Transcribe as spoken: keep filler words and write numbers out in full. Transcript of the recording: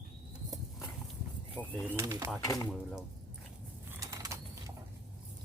โชคดีไม่มีปลาขึ้นมือเรา